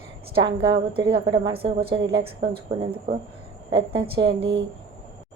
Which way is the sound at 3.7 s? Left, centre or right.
Right.